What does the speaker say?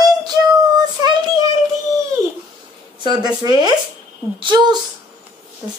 Juice, healthy, healthy. So this is juice. This